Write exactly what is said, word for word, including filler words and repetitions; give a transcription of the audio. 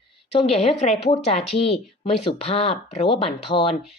จงอย่าให้ใครพูดจาที่ไม่สุภาพหรือว่าบั่นทอน